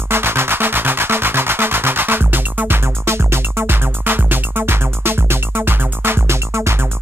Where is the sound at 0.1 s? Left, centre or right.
Right.